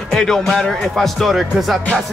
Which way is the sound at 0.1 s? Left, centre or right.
Centre.